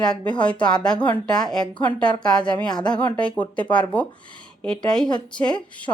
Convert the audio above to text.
লাগবে হয়তো আধা ঘন্টা, 1 ঘন্টার কাজ আমি আধা ঘন্টায় করতে পারবো। এটাই হচ্ছে।